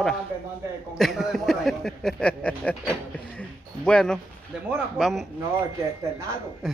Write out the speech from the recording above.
Bueno, ¿De mora, vamos. No, es que este lado.